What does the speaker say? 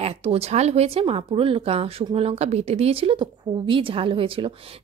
এত ঝাল হয়েছে, মা পুরো শুকনো লঙ্কা বেটে দিয়েছিল তো খুবই ঝাল হয়েছিল।